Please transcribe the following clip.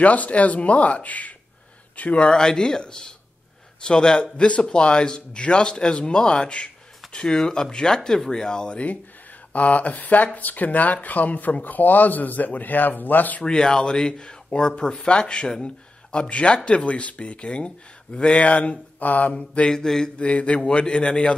Just as much to our ideas. So that this applies just as much to objective reality. Effects cannot come from causes that would have less reality or perfection, objectively speaking, than they would in any other.